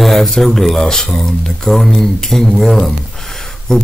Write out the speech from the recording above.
Hij heeft er ook last van. De koning King Willem. Hoe